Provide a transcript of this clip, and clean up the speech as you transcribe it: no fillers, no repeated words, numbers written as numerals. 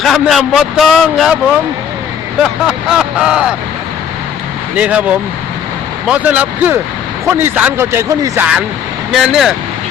ข้ามน้ำบ่ต้องครับผม นี่ครับผม เหมาะสำหรับคือคนอีสานเข้าใจคนอีสานแม่นเนี่ย